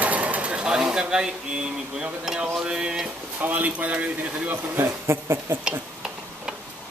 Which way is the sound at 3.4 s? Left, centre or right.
Right.